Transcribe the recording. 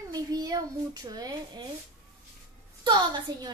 Mis videos mucho, Todas, señores.